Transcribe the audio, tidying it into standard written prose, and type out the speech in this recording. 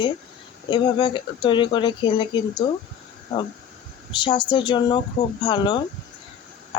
এভাবে তৈরি করে খেলে কিন্তু স্বাস্থ্যের জন্য খুব ভালো।